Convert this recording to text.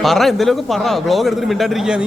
പറ, എന്തെങ്കിലുമൊക്കെ പറ. ബ്ലോഗ് എടുത്തിട്ട് മിണ്ടാണ്ടിരിക്കുക നീ.